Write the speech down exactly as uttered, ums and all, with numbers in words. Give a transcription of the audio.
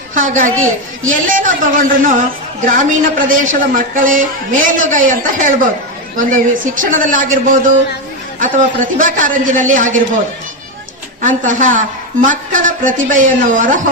ಹಾಗಾಗಿ ಎಲ್ಲೇನೋ ತಗೊಂಡ್ರು ಗ್ರಾಮೀಣ ಪ್ರದೇಶದ ಮಕ್ಕಳೇ ಮೇಲುಗೈ ಅಂತ ಹೇಳ್ಬೋದು. ಒಂದು ವಿ- ಶಿಕ್ಷಣದಲ್ಲಾಗಿರ್ಬೋದು ಅಥವಾ ಪ್ರತಿಭಾ ಕಾರಂಜಿನಲ್ಲಿ ಆಗಿರ್ಬೋದು. ಅಂತಹ ಮಕ್ಕಳ ಪ್ರತಿಭೆಯನ್ನು ಹೊರ.